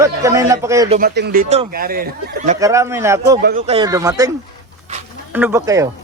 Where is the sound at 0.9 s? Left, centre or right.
Right.